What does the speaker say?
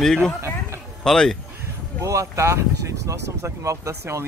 Amigo, fala aí. Boa tarde, gente. Nós estamos aqui no Alto da Senhora.